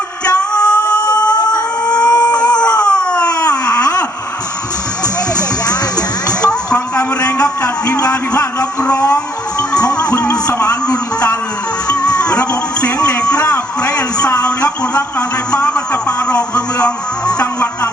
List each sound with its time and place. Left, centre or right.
0.3 s music: centre
1.1 s a sound: centre
5.4 s music: left
7.6 s a sound: left
9.0 s music: left
11.9 s music: centre
13.1 s a sound: centre
15.5 s speech: centre
17.3 s music: centre